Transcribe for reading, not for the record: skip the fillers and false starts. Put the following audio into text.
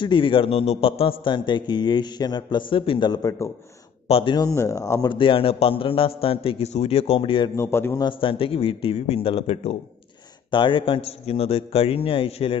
TV കടന്നു വന്നു. 10-ാം സ്ഥാനത്തേക്ക് ഏഷ്യാനെറ്റ് പ്ലസ് പിന്തള്ളപ്പെട്ടു. 11 അമൃതയാണ്. 12-ാം സ്ഥാനത്തേക്ക് സൂര്യ കോമഡി ആയിരുന്നു. 13-ാം സ്ഥാനത്തേക്ക് VTV പിന്തള്ളപ്പെട്ടു. താഴെ കാണിച്ചിരിക്കുന്നത് കഴിഞ്ഞ ആഴ്ചയിലെ.